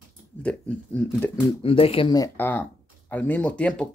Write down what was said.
Déjenme al mismo tiempo.